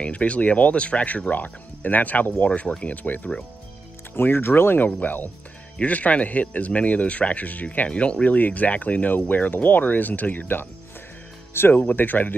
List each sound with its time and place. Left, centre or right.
0.0 s a man's voice: left
4.1 s a man's voice: left
11.7 s a man's voice: left